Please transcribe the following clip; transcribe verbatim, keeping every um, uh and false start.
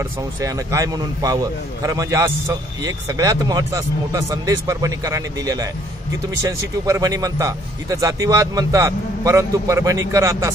संशयानं काय म्हणून पाहावं. खरं म्हणजे आज एक सगळ्यात महत्वाचा मोठा संदेश परभणीकरांनी दिलेला आहे की तुम्ही सेन्सिटिव्ह परभणी म्हणता, इथं जातीवाद म्हणतात, परंतु परभणीकर आता.